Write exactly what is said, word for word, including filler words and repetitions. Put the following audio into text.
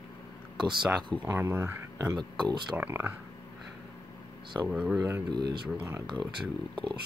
Gosaku armor and the ghost armor. So what we're gonna do is we're gonna go to Ghost.